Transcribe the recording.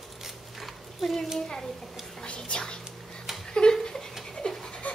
What do you mean, how do you get this? What are you doing?